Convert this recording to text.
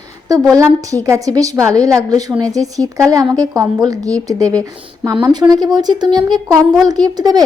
তো বললাম ঠিক আছে, বেশ ভালোই লাগলো শুনে যে শীতকালে আমাকে কম্বল গিফট দেবে। মাম্মাম সোনাকে বলছি তুমি আমাকে কম্বল গিফট দেবে?